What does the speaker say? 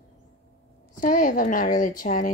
Sorry if I'm not really chatting.